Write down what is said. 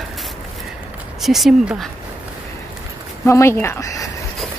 Sisimba. Mamaya.